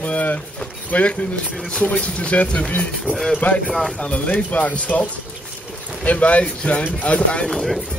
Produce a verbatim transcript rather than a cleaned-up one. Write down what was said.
Uh, projecten in, de, in het zonnetje te zetten die uh, bijdragen aan een leefbare stad. En wij zijn uiteindelijk.